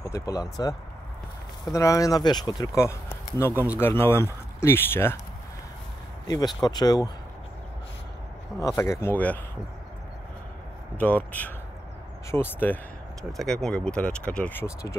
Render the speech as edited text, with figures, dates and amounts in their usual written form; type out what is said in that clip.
Po tej polance. Generalnie na wierzchu, tylko nogą zgarnąłem liście i wyskoczył, no tak jak mówię, George VI, czyli tak jak mówię, buteleczka George VI.